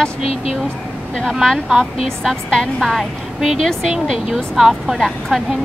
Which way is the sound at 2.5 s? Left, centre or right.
Centre.